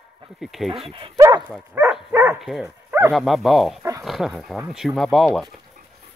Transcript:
Look at Casey. He's like, I don't care. I got my ball. I'm going to chew my ball up.